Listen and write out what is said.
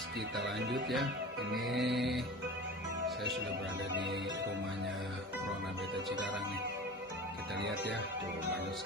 Kita lanjut ya. Ini saya sudah berada di rumahnya Rona Beta Cikarang nih. Kita lihat ya, tuh banyak.